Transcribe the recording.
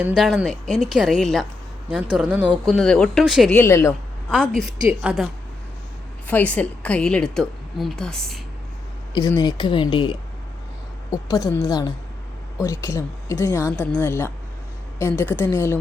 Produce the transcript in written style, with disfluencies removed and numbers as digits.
എന്താണെന്ന് എനിക്കറിയില്ല. ഞാൻ തുറന്നു നോക്കുന്നത് ഒട്ടും ശരിയല്ലല്ലോ. ആ ഗിഫ്റ്റ് അതാ ഫൈസൽ കയ്യിലെടുത്തു. മുംതാസ്, ഇത് നിനക്ക് വേണ്ടി ഉപ്പ തന്നതാണ്. ഒരിക്കലും ഇത് ഞാൻ തന്നതല്ല. എന്തൊക്കെ തന്നെയാലും.